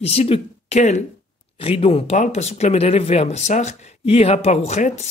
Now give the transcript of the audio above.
Ici, de quel rideau on parle? Pasuk Lamed Aleph ve'amasach, Yiha paruchet.